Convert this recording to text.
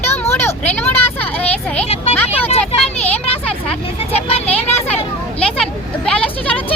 3 2 3 వేసారు. మాకు చెప్పండి, ఏం రాశారు సార్? చెప్పండి, ఏం రాశారు? Lesson biology teacher వచ్చి.